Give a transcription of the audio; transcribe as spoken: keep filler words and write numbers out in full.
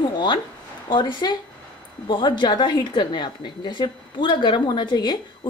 On और इसे बहुत ज़्यादा हीट करना है आपने, जैसे पूरा गर्म होना चाहिए।